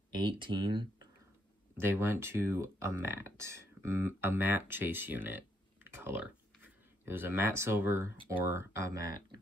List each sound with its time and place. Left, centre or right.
0.1 s speech: centre
5.9 s a sound: centre
8.4 s speech: centre